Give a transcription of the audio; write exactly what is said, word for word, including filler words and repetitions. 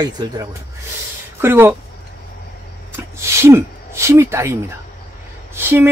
들더라고요. 그리고 힘, 힘이 딸립니다. 힘이.